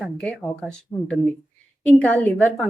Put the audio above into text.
తగ్గే అవకాశం ఉంటుంది. ఇంకా లివర్.